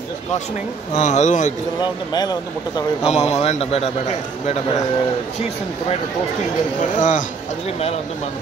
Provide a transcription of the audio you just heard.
Just cautioning. அதுவும் இதெல்லாம் வந்து மேலே வந்து முட்டை தடவி. ஆமாம் ஆமாம், வேண்டாம், ಬೇಡ ಬೇಡ ಬೇಡ ಬೇಡ. Cheese and tomato toasting இங்கே இருக்கு. அதுலேயும் மேலே வந்து.